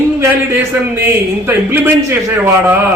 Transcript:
Invalidation ని ఇంత implement చేసేవాడా?